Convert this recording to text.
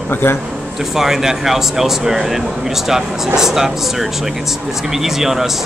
Okay. To find that house elsewhere, and then we just stopped. I said, stop the search. Like it's gonna be easy on us.